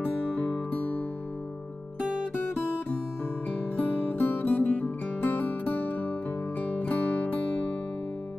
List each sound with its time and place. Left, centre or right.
0.0 s music: left
3.7 s music: left